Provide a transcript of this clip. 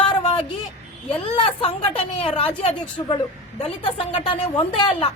ವಿಚಾರವಾಗಿ ಎಲ್ಲ ಸಂಘಟನೆಯ ರಾಜ್ಯಾಧ್ಯಕ್ಷರುಗಳು, ದಲಿತ ಸಂಘಟನೆ ಒಂದೇ ಅಲ್ಲ.